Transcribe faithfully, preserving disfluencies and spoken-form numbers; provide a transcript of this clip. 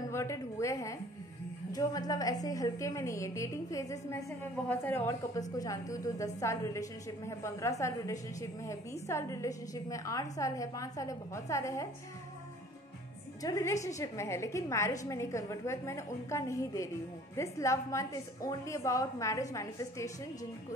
Converted हुए हैं, जो मतलब ऐसे हल्के में नहीं है। डेटिंग फेजेस में से मैं बहुत सारे और कपल्स को जानती हूँ जो दस साल रिलेशनशिप में है, पंद्रह साल रिलेशनशिप में है, बीस साल रिलेशनशिप में, आठ साल है, पाँच साल है, बहुत सारे हैं जो रिलेशनशिप में है लेकिन मैरिज में नहीं कन्वर्ट हुआ, तो मैंने उनका नहीं दे रही हूँ। This love month is only about marriage manifestation. जिनको।